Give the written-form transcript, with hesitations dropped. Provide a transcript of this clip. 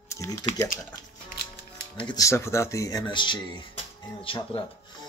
You need Vegeta. I get the stuff without the MSG and I chop it up.